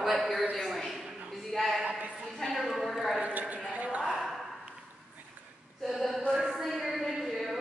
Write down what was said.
What you're doing is you tend to reward her out of your hand a lot. So the first thing you're going to do